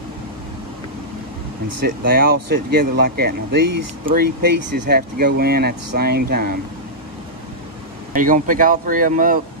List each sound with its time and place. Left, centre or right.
2.0 s speech: right
8.1 s speech: right